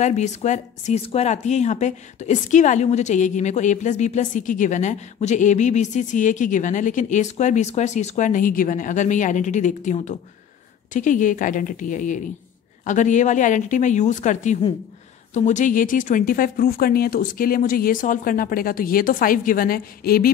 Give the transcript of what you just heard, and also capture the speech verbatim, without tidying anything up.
B square C square आती है यहाँ पे, तो इसकी वैल्यू मुझे चाहिएगी। मेरे को A plus B plus C की गिवन है, मुझे A B B C C A की गिवन है, लेकिन A square B square C square नहीं गिवन है अगर मैं ये आइडेंटिटी देखती हूँ तो। ठीक है, ये एक आइडेंटिटी है, ये रही। अगर ये वाली आइडेंटिटी मैं यूज़ करती हूँ तो मुझे ये चीज़ twenty five prove करनी है, तो उसके लिए मुझे ये सॉल्व करना पड़ेगा। तो ये तो फाइव गिवन है, ए बी।